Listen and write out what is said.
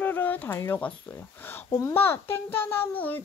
달려갔어요. 엄마, 탱자나무.